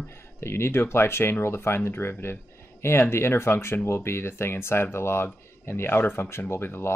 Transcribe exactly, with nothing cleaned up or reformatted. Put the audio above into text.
that you need to apply chain rule to find the derivative, and the inner function will be the thing inside of the log, and the outer function will be the log.